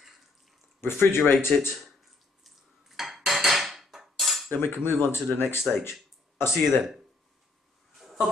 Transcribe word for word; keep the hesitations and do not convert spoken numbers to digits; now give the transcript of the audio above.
Refrigerate it. Then we can move on to the next stage. I'll see you then.